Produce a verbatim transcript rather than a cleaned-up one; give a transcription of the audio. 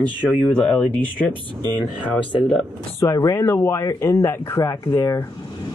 And show you the L E D strips and how I set it up. So I ran the wire in that crack there.